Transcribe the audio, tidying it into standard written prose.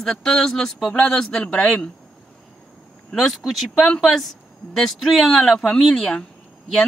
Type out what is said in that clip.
De todos los poblados del VRAEM. Los cuchipampas destruyen a la familia y a